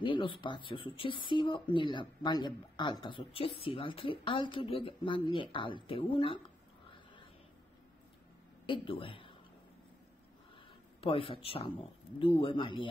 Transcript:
Nello spazio successivo, nella maglia alta successiva, altre due maglie alte, una e due. Poi facciamo due maglie.